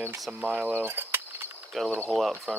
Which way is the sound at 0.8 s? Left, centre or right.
Right.